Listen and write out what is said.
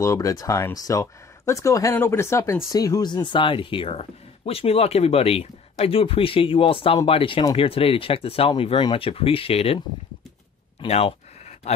Little bit of time. So let's go ahead and open this up and see who's inside here. Wish me luck, everybody. I do appreciate you all stopping by the channel here today to check this out. We very much appreciate it. Now, I